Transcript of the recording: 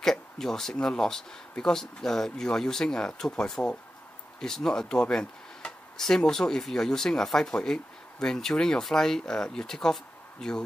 get your signal lost because you are using a 2.4. It's not a dualband. Same also if you are using a 5.8, when during your flight you take off, you